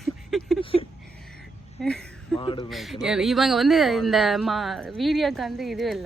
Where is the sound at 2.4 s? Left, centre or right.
Centre.